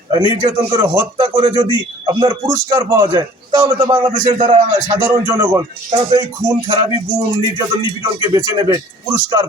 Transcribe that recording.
নির্যাতন করে হত্যা করে যদি আপনার পুরস্কার পাওয়া যায়, তাহলে তো বাংলাদেশের যারা সাধারণ জনগণ তারা তো এই খুন খারাপি, গুম, নির্যাতন, নিপীড়নকে বেছে নেবে পুরস্কার।